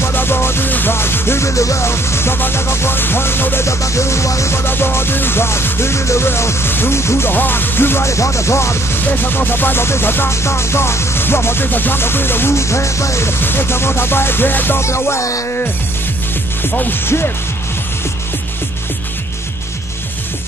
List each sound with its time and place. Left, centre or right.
0.0 s music: left
3.6 s music: left
4.6 s music: left
8.1 s music: left
8.9 s music: left
13.4 s music: left
14.8 s music: left
17.0 s music: left